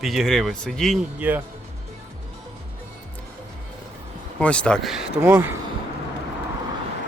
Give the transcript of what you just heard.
Підігріви сидінь є. Ось так. Тому.